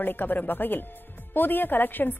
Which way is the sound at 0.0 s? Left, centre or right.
Left.